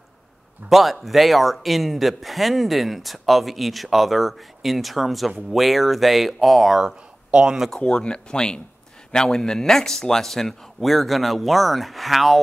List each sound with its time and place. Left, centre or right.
0.7 s speech: centre
7.2 s speech: right
7.7 s speech: centre